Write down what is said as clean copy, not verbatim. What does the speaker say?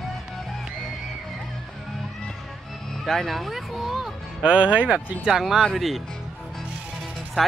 ได้นะ อุ้ยครู เออเฮ้ยแบบจริงจังมากดูดิ